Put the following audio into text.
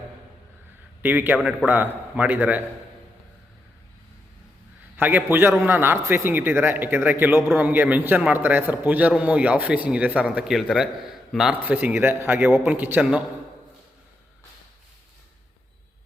TV cabinet ಕೂಡ ಮಾಡಿದ್ದಾರೆ. ಹಾಗೆ ಪೂಜಾ ರೂಮ್ನ ನಾರ್ತ್ ಫೇಸಿಂಗ್ ಇಟ್ಟಿದ್ದಾರೆ. ಯಾಕೆಂದರೆ ಕೆಲವೊಬ್ಬರು ನಮಗೆ ಮೆನ್ಷನ್ ಮಾಡ್ತಾರೆ, "ಸರ್, ಪೂಜಾ ರೂಮು ಯಾವ ಫೇಸಿಂಗ್ ಇದೆ ಸರ್?" ಅಂತ ಕೇಳ್ತಾರೆ. ನಾರ್ತ್ ಫೇಸಿಂಗ್ ಇದೆ. ಹಾಗೆ ಓಪನ್ ಕಿಚನ್ನು.